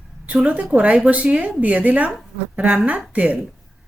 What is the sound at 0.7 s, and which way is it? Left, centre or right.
A woman's voice, right.